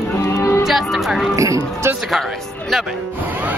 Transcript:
Just a car race. Just a car race. No big.